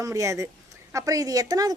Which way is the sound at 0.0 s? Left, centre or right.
Right.